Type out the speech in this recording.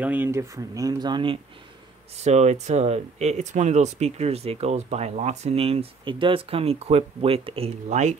Billion different names on it. So it's one of those speakers that goes by lots of names. It does come equipped with a light.